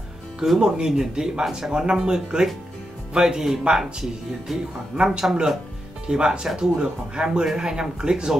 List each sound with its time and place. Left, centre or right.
0.6 s speech: centre
4.9 s speech: centre